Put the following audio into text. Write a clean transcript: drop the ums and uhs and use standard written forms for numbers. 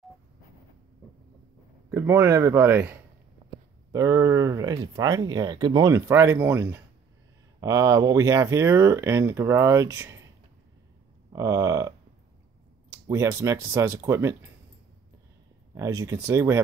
Good morning, everybody. Is it Friday? Yeah, good morning, Friday morning. What we have here in the garage, we have some exercise equipment. As you can see, we have